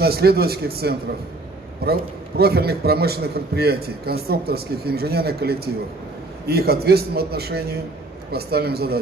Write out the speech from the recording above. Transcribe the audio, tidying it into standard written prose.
Исследовательских центров, профильных промышленных предприятий, конструкторских и инженерных коллективов и их ответственному отношению к поставленным задачам.